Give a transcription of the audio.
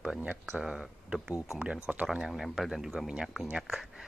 Banyak ke debu, kemudian kotoran yang nempel dan juga minyak-minyak.